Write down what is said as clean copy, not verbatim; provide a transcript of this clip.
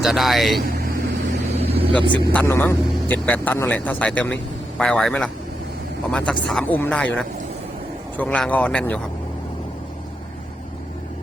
จะได้ เกือบ10 ตันหรอมั้ง7-8 ตันนั่นแหละถ้าใส่เต็มนี้ไปไหวไหมล่ะ ประมาณสัก3 อุ้มได้อยู่นะ ช่วงล่างก็แน่นอยู่ครับ